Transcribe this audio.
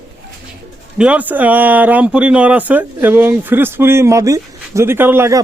Viewers, Rampuri নর আছে এবং ফিরোজপুরি মাদি, যদি কারো লাগে।